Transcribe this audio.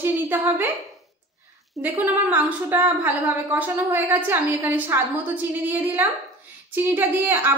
নিতে হবে। দেখুন আমার মাংসটা ভালোভাবে কষানো হয়ে গেছে। আমি এখানে স্বাদ মতো চিনি দিয়ে দিলাম। চিনিটা দিয়ে।